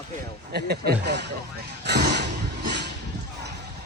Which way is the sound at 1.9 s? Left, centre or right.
Right.